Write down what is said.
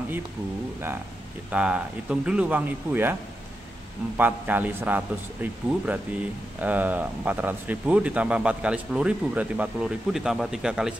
Ibu. Nah, kita hitung dulu uang ibu ya. 4 kali 100.000 berarti 400.000, ditambah 4 kali 10.000 berarti 40.000, ditambah 3 kali.